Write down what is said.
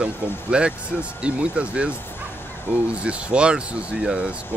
São complexas e muitas vezes os esforços e as